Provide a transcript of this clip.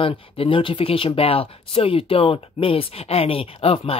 On the notification bell so you don't miss any of my